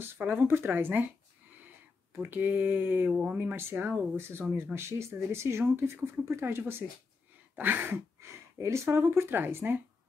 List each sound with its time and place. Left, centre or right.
0.0 s speech: right
2.1 s speech: right
3.1 s speech: centre
3.3 s speech: right
7.5 s a sound: right
8.5 s speech: right